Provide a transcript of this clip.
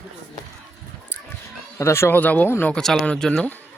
দাদা সহ যাব নৌকা চালানোর জন্য।